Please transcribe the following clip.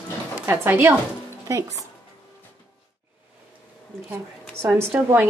That's ideal. Thanks. Okay, so I'm still going